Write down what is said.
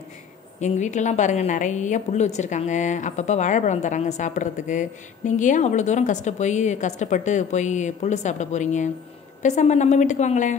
எங்கள் வீட்டிலலாம் பாருங்கள், நிறைய புல் வச்சுருக்காங்க. அப்பப்போ வாழைப்பழம் தராங்க சாப்பிட்றதுக்கு. நீங்கள் ஏன் அவ்வளோ தூரம் கஷ்டப்பட்டு போய் புல் சாப்பிட போகிறீங்க? பேசாமல் நம்ம வீட்டுக்கு வாங்களேன்.